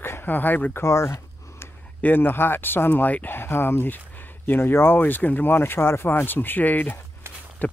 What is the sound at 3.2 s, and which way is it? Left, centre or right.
Speech, left.